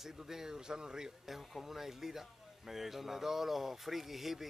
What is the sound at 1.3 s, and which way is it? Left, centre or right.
Speech, centre.